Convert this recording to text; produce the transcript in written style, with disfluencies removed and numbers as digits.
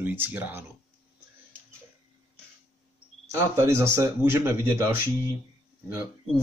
Ráno. A tady zase můžeme vidět další.